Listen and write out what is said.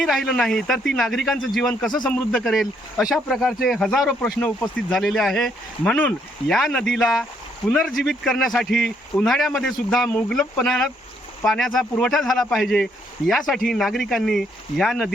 राहिलं नाही तर ती नागरिकांचं जीवन कसं समृद्ध करेल, अशा प्रकारचे हजारो प्रश्न उपस्थित झालेले आहे. म्हणून या नदीला पुनर्जीवित करण्यासाठी उन्हाळ्यामध्ये सुद्धा मुबलकपणात पाण्याचा पुरवठा झाला पाहिजे, यासाठी नागरिकांनी या नदी.